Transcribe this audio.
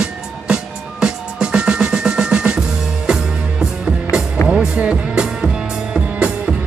Oh shit.